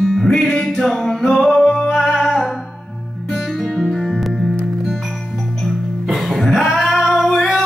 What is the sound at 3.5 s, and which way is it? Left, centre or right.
Music, centre.